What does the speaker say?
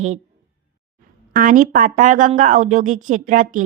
आणि पाताळगंगा औद्योगिक क्षेत्रातील.